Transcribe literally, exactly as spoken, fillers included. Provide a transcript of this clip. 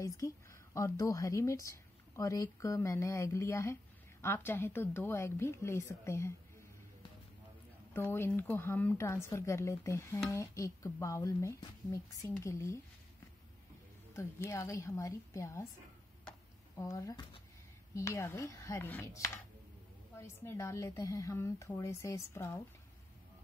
की और दो हरी मिर्च और एक मैंने एग लिया है। आप चाहें तो दो एग भी ले सकते हैं। तो इनको हम ट्रांसफ़र कर लेते हैं एक बाउल में मिक्सिंग के लिए। तो ये आ गई हमारी प्याज और ये आ गई हरी मिर्च। और इसमें डाल लेते हैं हम थोड़े से स्प्राउट।